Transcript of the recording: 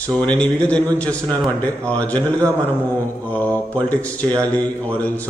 So నేను ఈ video దేని గురించి చేస్తున్నాను అంటే, జనరల్గా మనము పాలిటిక్స్ చేయాలి ఆర్ ఎల్స్.